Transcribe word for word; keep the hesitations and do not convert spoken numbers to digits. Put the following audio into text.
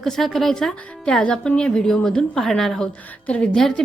कसा करायचा ते आज आपण या व्हिडिओमधून पाहणार आहोत. तर विद्यार्थी.